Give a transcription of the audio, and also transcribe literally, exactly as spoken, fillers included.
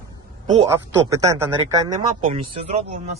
По авто питань та нарікань нема, повністю зроблено.